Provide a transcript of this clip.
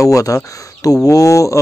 हुआ था, तो वो।